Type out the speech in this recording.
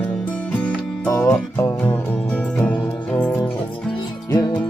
โอ้โอ้โอ้โอ้ ยืน